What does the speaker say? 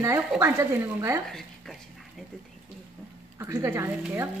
꼭 안 짜도 되는 건가요? 그렇게까지는 안 해도 되고요. 아, 그렇게까지 안 해도 돼요?